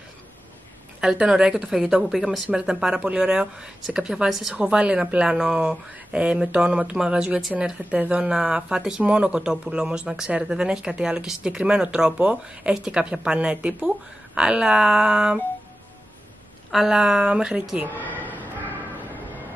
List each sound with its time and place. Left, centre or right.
1.0 s speech: centre
16.7 s speech: centre
17.9 s speech: left